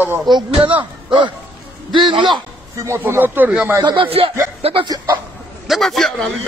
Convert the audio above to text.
Owiẹ na. Di lọ. Fi moto na. Moto rre. Dẹgbẹ fiẹ. Dẹgbẹ fiẹ. Dẹgbẹ fiẹ.